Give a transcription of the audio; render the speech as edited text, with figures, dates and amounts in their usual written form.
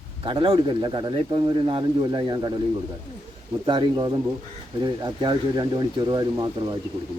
കടല കൊടുക്കില്ല. കടല ഇപ്പം ഒരു 4-5 കൊല്ലമായി ഞാൻ കടലയും കൊടുക്കാറ്. മുത്താറിയും ഗോതമ്പും ഒരു അത്യാവശ്യം ഒരു 2 മണി ചെറുവാരും മാത്രം വാറ്റി കൊടുക്കും.